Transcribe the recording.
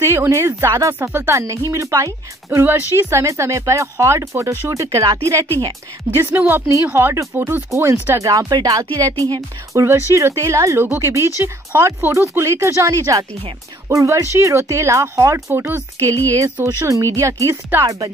से उन्हें ज्यादा सफलता नहीं मिल पाई। उर्वशी समय समय पर हॉट फोटोशूट कराती रहती हैं, जिसमें वो अपनी हॉट फोटोज को इंस्टाग्राम पर डालती रहती हैं। उर्वशी रौतेला लोगों के बीच हॉट फोटोज को लेकर जानी जाती हैं। उर्वशी रौतेला हॉट फोटोज के लिए सोशल मीडिया की स्टार बन।